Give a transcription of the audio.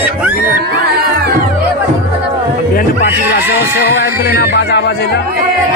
Band party वाला सेहो आबि गेलै ना बाजा बजै लए।